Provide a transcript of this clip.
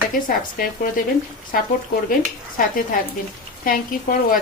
Subscribe করে দেবেন, support করবেন, সাথে থাকবেন। Thank you for watching.